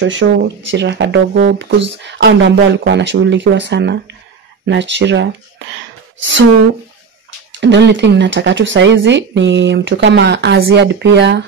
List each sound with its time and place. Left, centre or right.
0.0 s a woman's voice: right
7.6 s speech: right